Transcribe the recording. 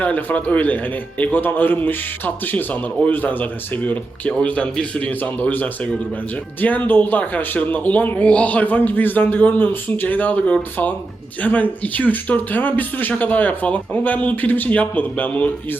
ile Fırat öyle hani egodan arınmış tatlış insanlar. O yüzden zaten seviyorum ki o yüzden bir sürü insan da o yüzden seviyordur bence. Diyen de oldu arkadaşlarımdan. Ulan oha hayvan gibi izlendi, görmüyor musun? Ceyda da gördü falan. Hemen 2 3 4 hemen bir sürü şaka daha yap falan. Ama ben bunu prim için yapmadım. Ben bunu